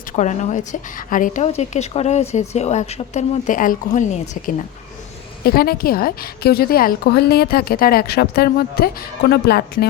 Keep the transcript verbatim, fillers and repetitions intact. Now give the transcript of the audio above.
করানো হয়েছে। আর এটাও জিজ্ঞেস করা হয়েছে যে ও এক সপ্তাহের মধ্যে অ্যালকোহল নিয়েছে কিনা। এখানে কি হয়, কেউ যদি অ্যালকোহল নিয়ে থাকে তার এক সপ্তাহের মধ্যে কোনো ব্লাড নেওয়া।